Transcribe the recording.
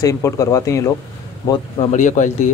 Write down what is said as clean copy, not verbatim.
से इंपोर्ट करवाते हैं ये लोग, बहुत बढ़िया क्वालिटी है।